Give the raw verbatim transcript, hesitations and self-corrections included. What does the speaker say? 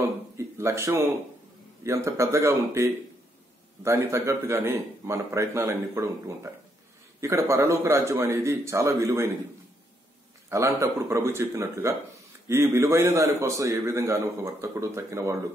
లక్ష్యం ఎంత పెద్దగా ఉంటే దానికి తగ్గట్టుగానే మన ప్రయత్నాలన్నీ కూడా ఉంటూ ఉంటాయి. ఇక్కడ పరలోక రాజ్యం అనేది చాలా విలువైనది. అలాంటప్పుడు ప్రభు చెప్పినట్లుగా ఈ విలువైన దానికోసం ఏ విధంగానూ ఒక వర్తకుడు తక్కిన వాళ్ళు.